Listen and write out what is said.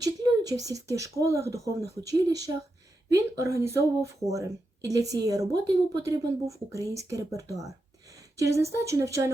Вчителюючи в сільських школах, духовних училищах, він організовував хори, і для цієї роботи йому потрібен був український репертуар. Через нестачу навчального